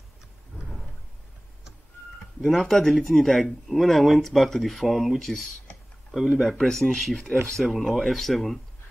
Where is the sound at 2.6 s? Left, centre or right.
Centre.